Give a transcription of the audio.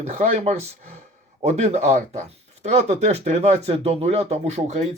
Хаймарс, один арта. Втрата теж 13 до 0, тому що українці.